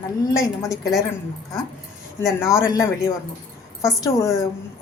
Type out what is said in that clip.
நல்லா இந்த மாதிரி கிளறணுனாக்கா இந்த நாரெல்லாம் வெளியே வரணும். ஃபஸ்ட்டு ஒரு